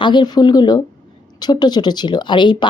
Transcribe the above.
আগের ফুলগুলো ছোট্ট ছোট ছিল, আর এই।